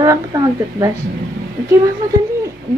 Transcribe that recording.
Turuan kita mag-toothbrush. Okay, mama, dali.